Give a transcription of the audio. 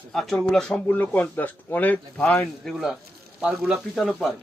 আঁচলগুলা সম্পূর্ণ কন্ট্রাস্ট, অনেক ফাইন, যেগুলা পারগুলা পিটানো পার।